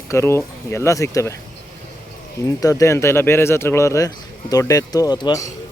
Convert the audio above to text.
ಕರು ಎಲ್ಲ ಸಿಗ್ತವೆ. ಇಂಥದ್ದೇ ಅಂತ ಇಲ್ಲ. ಬೇರೆ ಜಾತ್ರೆಗಳಾದ್ರೆ ದೊಡ್ಡ ಎತ್ತು ಅಥವಾ.